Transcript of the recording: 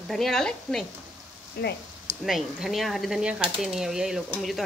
धनिया डाले? नहीं नहीं नहीं, धनिया, हरी धनिया खाते नहीं है भैया ये लोग। मुझे तो।